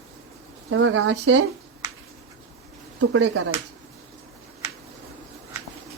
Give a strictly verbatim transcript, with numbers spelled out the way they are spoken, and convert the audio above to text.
हे बघा, असे तुकडे करायचे.